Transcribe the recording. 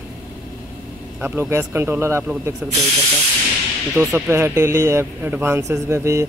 आप लोग gas controller आप लोग देख सकते हो इधर का 200 पे है डेली एडवांसेस में भी।